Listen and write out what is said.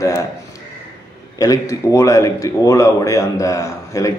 Electric ஓலாவுடைய அந்த.